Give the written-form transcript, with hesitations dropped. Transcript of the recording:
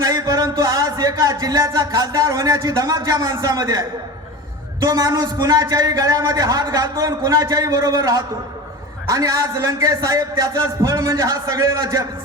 नाही, परंतु आज एका जिल्ह्याचा खासदार होण्याची धमक ज्या माणसामध्ये आहे, तो माणूस कुणाच्याही गळ्यामध्ये हात घालतो आणि कुणाच्याही बरोबर राहतो. आणि आज लंके साहेब त्याचंच फळ म्हणजे हा सगळेला.